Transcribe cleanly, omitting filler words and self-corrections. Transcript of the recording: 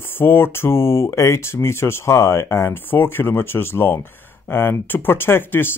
4 to 8 meters high and 4 kilometers long. And to protect this